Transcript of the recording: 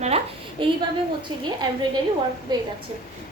আপনারা এইভাবে হচ্ছে গিয়ে এমব্রয়ডারি ওয়ার্ক পেয়ে যাচ্ছেন।